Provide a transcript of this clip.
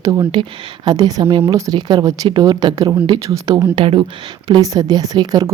ఉంటే అదే సమయంలో శ్రీకర్ వచ్చి డోర్ దగ్గర ఉండి చూస్తూ ఉంటాడు. ప్లీజ్ సత్య, శ్రీకర్.